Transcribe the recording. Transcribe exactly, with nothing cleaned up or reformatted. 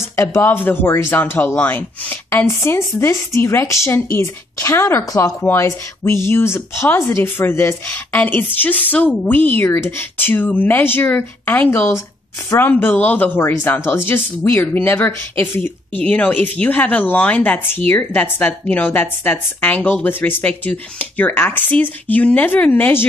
Above the horizontal line. And since this direction is counterclockwise, we use positive for this. And it's just so weird to measure angles from below the horizontal. It's just weird. We never, if you, you know, if you have a line that's here, that's that, you know, that's, that's angled with respect to your axes, you never measure.